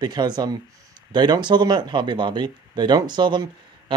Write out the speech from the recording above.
Because they don't sell them at Hobby Lobby. They don't sell them.